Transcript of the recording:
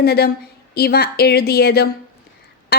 ഇവ എഴുതിയതും.